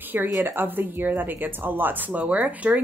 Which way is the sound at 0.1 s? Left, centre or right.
Right.